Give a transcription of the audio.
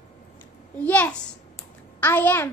Yes, I am.